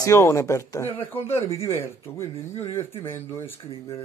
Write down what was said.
Per te. Nel raccontare mi diverto, quindi il mio divertimento è scrivere.